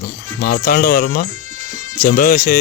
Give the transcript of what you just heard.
Marthanda Varma Chempakassery.